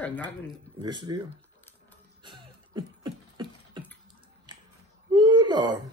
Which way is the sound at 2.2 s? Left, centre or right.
Centre.